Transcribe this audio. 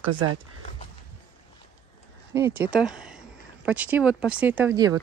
Сказать. Видите, это почти вот по всей Тавде. Вот.